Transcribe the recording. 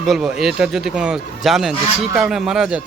বলবো, এটা যদি কোনো জানেন যে কী কারণে মারা যায়।